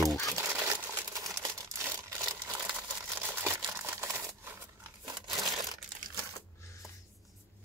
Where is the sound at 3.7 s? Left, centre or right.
Centre.